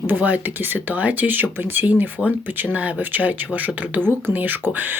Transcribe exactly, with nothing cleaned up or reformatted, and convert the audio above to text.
Бувають такі ситуації, що пенсійний фонд починає, вивчаючи вашу трудову книжку,